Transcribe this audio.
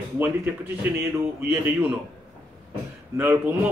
Uandike petition iende UNO. Na walipoamua.